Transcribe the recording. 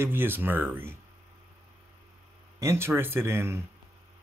Latavius Murray. Interested in.